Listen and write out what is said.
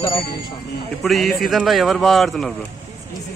ఇప్పుడు ఈ సీజన్ లో ఎవరు బాగా ఆడుతున్నారు బ్రో? ఈ.